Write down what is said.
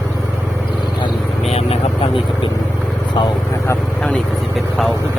ทางนี้ก็แม่นนะครับทางนี้ก็เป็นเขานะครับทางนี้ก็สิเป็นเขาคือ